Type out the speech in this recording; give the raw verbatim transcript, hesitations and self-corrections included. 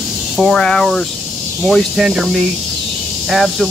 Four hours, moist, tender meat, absolutely.